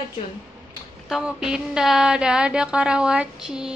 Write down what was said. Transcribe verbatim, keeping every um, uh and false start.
Cun. Kita mau pindah, ada ada Karawaci.